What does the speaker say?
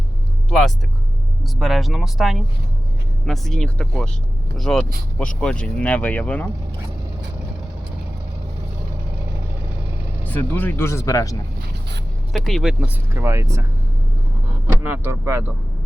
Пластик в збереженому стані. На сидіннях також жодних пошкоджень не виявлено. Все дуже і дуже збережене. Такий вид у нас відкривається на торпедо.